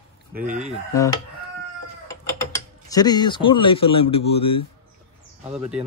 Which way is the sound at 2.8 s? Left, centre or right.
Centre.